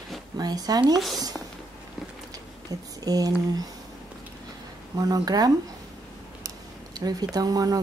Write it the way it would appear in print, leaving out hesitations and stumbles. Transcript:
My Sunnies, it's in monogram, Louis Vuitton.